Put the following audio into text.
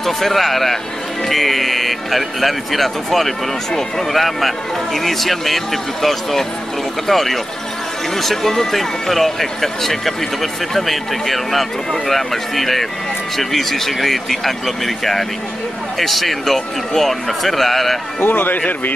Ferrara, che l'ha ritirato fuori per un suo programma inizialmente piuttosto provocatorio. In un secondo tempo però si è capito perfettamente che era un altro programma stile servizi segreti anglo-americani, essendo il buon Ferrara uno dei servizi.